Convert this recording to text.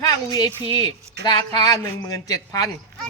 ข้าง VIP ราคา 17,000